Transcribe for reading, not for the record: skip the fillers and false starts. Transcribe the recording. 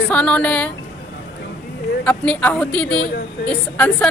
किसानों ने अपनी आहुति दी। इस अनशन।